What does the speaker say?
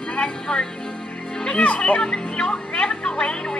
I had to charge. The thing I hate about the seals is they have a delayed.